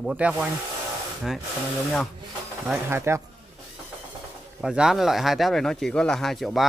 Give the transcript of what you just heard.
Bốn tép của anh. Đấy, nó giống nhau. Đấy, hai tép. Và giá loại hai tép này nó chỉ có là 2,3 triệu.